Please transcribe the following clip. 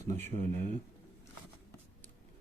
Şöyle.